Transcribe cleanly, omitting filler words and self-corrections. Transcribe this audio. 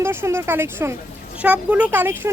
সুন্দর সুন্দর কালেকশন, সবগুলো কালেকশন।